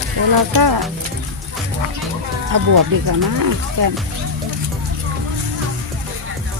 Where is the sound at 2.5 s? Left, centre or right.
Right.